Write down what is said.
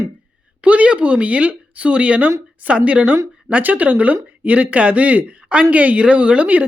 புதிய பூமியில் சூரியனும் சந்திரனும் நட்சத்திரங்களும் இருக்காது. அங்கே இரவுகளும்.